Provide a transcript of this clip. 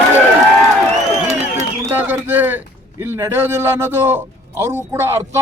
ಈ ರೀತಿ ಗುಂಡಾಗರ್ದಿ ಇಲ್ಲಿ ನಡೆಯೋದಿಲ್ಲ ಅನ್ನೋದು ಅವ್ರಿಗೂ ಕೂಡ ಅರ್ಥ.